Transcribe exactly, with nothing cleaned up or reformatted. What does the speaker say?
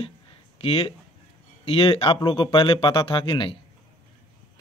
कि ये आप लोगों को पहले पता था कि नहीं?